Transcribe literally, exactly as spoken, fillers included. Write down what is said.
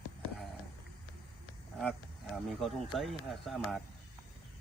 อ่า หากอ่ามีข้อสงสัยสามารถ